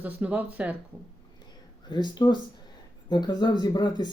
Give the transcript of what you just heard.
Заснував церкву. Христос наказав зібрати.